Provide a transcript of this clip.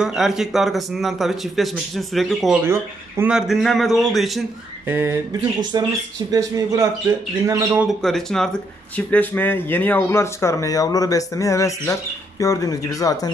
Erkek de arkasından tabii çiftleşmek için sürekli kovalıyor. Bunlar dinlenmede olduğu için bütün kuşlarımız çiftleşmeyi bıraktı. Dinlenmede oldukları için artık çiftleşmeye, yeni yavrular çıkarmaya, yavruları beslemeye hevesliler. Gördüğünüz gibi zaten.